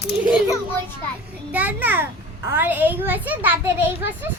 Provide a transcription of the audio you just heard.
পরিষ্কার। না, আমার এই পাশে দাঁতের এই পাশে।